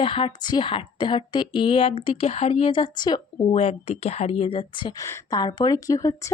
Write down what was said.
হাঁটছি, হাঁটতে হাঁটতে এ একদিকে হারিয়ে যাচ্ছে, ও একদিকে হারিয়ে যাচ্ছে। তারপরে কি হচ্ছে?